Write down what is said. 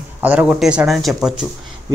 అదరగొట్టేశాడని చెప్పొచ్చు.